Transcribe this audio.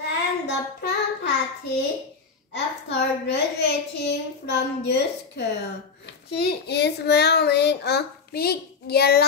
Then the prom party after graduating from new school. He is wearing a big yellow.